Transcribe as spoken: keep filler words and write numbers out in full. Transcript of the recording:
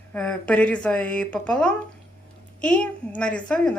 Перерізаю її пополам і нарізаю.